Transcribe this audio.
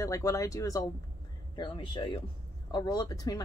Like what I do is here, let me show you. I'll roll it between my